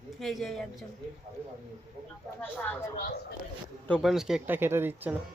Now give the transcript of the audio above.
এই যে একজন। তো ফ্রেন্ডস, কেকটা খেতে দিচ্ছে না।